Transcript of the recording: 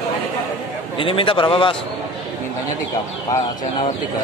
Ini minta berapa, Mas? Mintanya 34, saya nawar 3.